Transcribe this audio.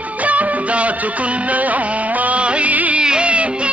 దాచుకున్న అమ్మాయి.